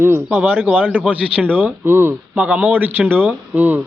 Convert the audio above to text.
మా వారికి volunteer post ఇచ్చిండు, మాకు అమ్మఒడి ఇచ్చిండు.